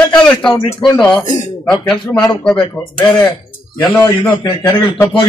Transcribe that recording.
ಬೇಕಾದಷ್ಟು ಅವ್ರನ್ನ ಇಟ್ಕೊಂಡು ನಾವು ಕೆಲಸ ಮಾಡ್ಕೋಬೇಕು. ಬೇರೆ ಎಲ್ಲೋ ಇನ್ನೂ ಕೆರೆಗಳು ತಪ್ಪೋಗಿ.